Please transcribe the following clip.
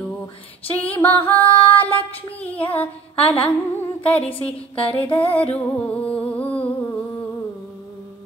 ಶ್ರೀ ಮಹಾಲಕ್ಷ್ಮಿಯ ಅಲಂಕರಿಸಿ ಕರೆದರು.